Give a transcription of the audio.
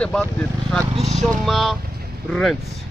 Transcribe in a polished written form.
About the traditional rent.